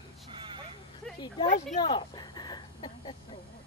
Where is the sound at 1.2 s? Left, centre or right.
Centre.